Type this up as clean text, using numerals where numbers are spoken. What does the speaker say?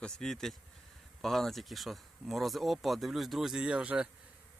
Світить. Погано тільки що морози. Опа, дивлюсь, друзі, є вже.